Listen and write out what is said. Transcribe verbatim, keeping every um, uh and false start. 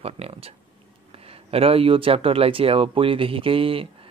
पर्ने हुन्छ। र यो च्याप्टरलाई चाहिँ अब पहिलेदेखिकै।